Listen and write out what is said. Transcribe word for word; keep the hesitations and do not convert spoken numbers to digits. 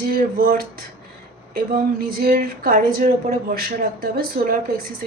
নিজের ওয়ার্থ এবং নিজের কারেজের ওপরে ভরসা রাখতে হবে। Solar plexus.